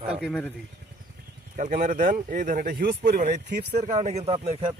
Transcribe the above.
কালকে মেরে দিই। কালকে মেরে দেন। এই দেখেন, এটা হিউজ পরিমাণ। এই থিপসের কারণে কিন্তু আপনার ক্ষেত।